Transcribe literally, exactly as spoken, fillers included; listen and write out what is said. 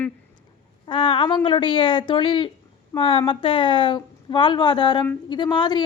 அவங்களுடைய தொழில், ம மற்ற வாழ்வாதாரம் இது மாதிரி.